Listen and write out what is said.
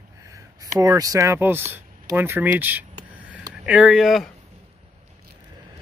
Four samples, one from each area.